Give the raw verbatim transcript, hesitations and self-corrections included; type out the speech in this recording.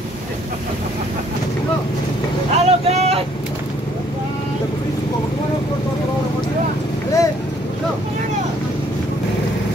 Halo guys.